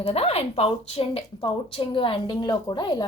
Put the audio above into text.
కదా. And pouching ఎండింగ్లో కూడా ఇలా.